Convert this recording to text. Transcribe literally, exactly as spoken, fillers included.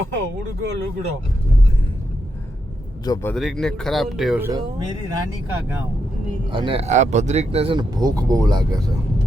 ઉડગો લુગડો. જો ભદ્રિકને ખરાબ ટેવ છે. મેરી રાની કા ગાંવ. અને આ ભદ્રિકને છે ને ભૂખ બહુ લાગે છે.